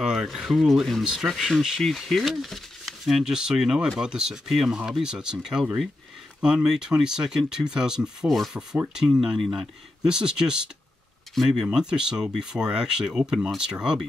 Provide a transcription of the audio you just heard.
Our cool instruction sheet here. And just so you know, I bought this at PM Hobbies, that's in Calgary, on May 22nd, 2004 for $14.99. This is just maybe a month or so before I actually opened Monster Hobby.